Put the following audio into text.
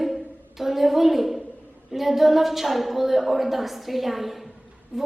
То не вони, не до навчань, коли орда стріляє.